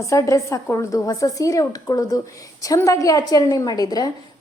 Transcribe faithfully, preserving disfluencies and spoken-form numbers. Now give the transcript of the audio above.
ಹೊಸ ಡ್ರೆಸ್ ಹಾಕ್ಕೊಳ್ಳೋದು, ಹೊಸ ಸೀರೆ ಉಟ್ಕೊಳ್ಳೋದು, ಚೆಂದಾಗಿ ಆಚರಣೆ ಮಾಡಿದ್ರೆ.